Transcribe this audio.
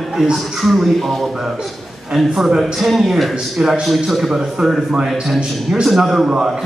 Is truly all about. And for about 10 years, it actually took about a third of my attention. Here's another rock.